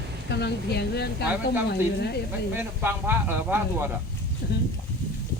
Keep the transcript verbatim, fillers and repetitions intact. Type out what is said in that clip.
กำลังเถียงเรื่อง หอยมัน การต้มหอย จำศีล อยู่นะ ไม่ไม่ฟังพระเหรอพระสวดอ่ะ